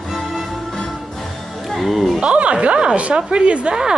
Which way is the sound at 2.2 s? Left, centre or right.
Right.